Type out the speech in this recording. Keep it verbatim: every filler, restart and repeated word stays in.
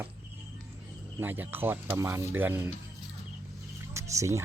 น่าจะคลอดประมาณเดือน สิงหา